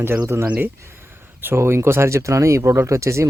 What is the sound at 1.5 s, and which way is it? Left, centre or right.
Speech, right.